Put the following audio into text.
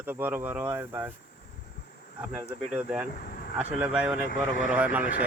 এত বড় বড় হয় বা আপনারা যে ভিডিও দেন, আসলে ভাই অনেক বড় বড় হয় মানুষের।